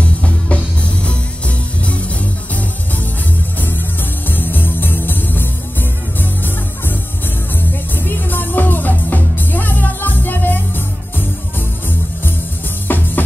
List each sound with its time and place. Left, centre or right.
0.0 s music: left
1.8 s music: left
3.5 s music: left
7.9 s music: left
12.8 s music: left